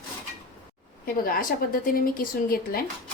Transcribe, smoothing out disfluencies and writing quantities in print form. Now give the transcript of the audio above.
हे बघा, अशा पद्धतीने मी किसून घेतलंय.